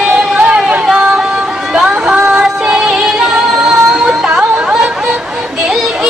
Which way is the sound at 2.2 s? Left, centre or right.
Centre.